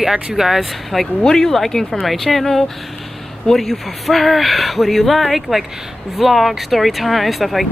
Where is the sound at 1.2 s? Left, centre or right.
Centre.